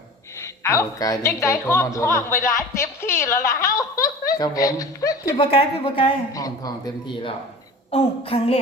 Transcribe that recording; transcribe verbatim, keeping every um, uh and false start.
เอา โอ้กายดีใจ จังใดห้อง โทรมาด่วนเลย ท้องไปหลายเต็มที่แล้วล่ะเฮา ครับผม พี่ประกายพี่ประกาย ห้องทองเต็มที่แล้ว โอ้ครั้งแรก